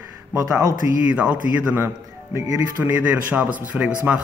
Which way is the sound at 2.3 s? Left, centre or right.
Right.